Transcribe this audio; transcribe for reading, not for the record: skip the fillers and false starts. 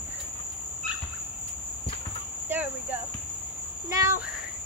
There we go. Now,